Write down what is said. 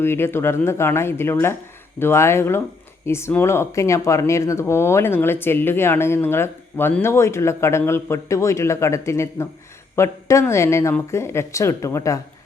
Video തുടർന്ന് കാണാം. ഇതിലുള്ള ദുആകളും ഇസ്മുകളും ഒക്കെ ഞാൻ പറഞ്ഞു തരുന്നത് പോലെ നിങ്ങൾ ചെല്ലുകയാണെങ്കിൽ നിങ്ങൾ വന്നു പോയിട്ടുള്ള കടങ്ങൾ, പെട്ടുപോയിട്ടുള്ള കടത്തിൽ നിന്നും പെട്ടെന്ന് തന്നെ നമുക്ക് രക്ഷ കിട്ടും കേട്ടോ.